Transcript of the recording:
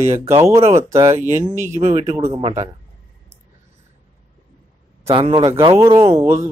கௌரவத்தை என்றைக்குமே விட்டு கொடுக்க மாட்டாங்க. தன்னோட கௌரவம்.